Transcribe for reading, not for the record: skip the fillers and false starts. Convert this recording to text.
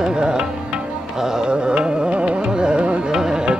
(no speech)